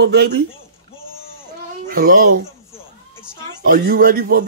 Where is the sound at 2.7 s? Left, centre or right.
Centre.